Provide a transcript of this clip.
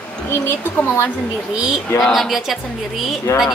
Ini tuh kemauan sendiri dan ngambil cat sendiri. Ya. Tadi.